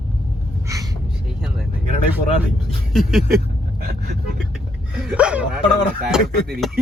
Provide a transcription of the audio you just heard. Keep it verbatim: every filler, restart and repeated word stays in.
വിഷയം തന്നെ. ഇങ്ങനെയാണെങ്കിൽ പൊറാട്ട. പപ്പട. കയർപ്പത്തിരി.